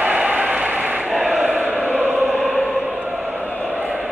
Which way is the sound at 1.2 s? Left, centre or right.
Right.